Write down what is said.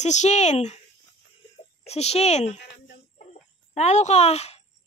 Si Shin. Si Shin. Lalo ka.